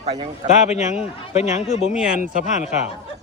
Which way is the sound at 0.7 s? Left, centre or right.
Left.